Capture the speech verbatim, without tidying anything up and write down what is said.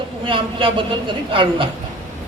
तुम्ही आमच्याबद्दल कधी टाळू नका.